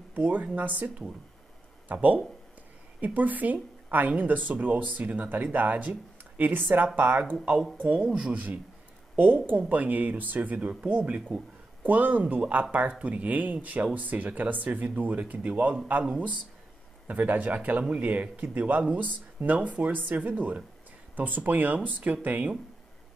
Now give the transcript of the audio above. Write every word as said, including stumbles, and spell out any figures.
Por nascituro, tá bom? E por fim, ainda sobre o auxílio natalidade, ele será pago ao cônjuge ou companheiro servidor público quando a parturiente, ou seja, aquela servidora que deu à luz, na verdade, aquela mulher que deu à luz, não for servidora. Então, suponhamos que eu tenho